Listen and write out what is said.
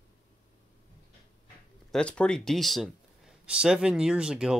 That's pretty decent. 7 years ago,